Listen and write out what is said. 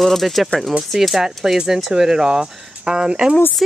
Little bit different, and we'll see if that plays into it at all. And we'll see.